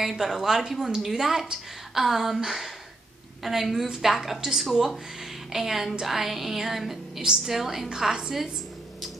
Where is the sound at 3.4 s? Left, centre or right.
Centre.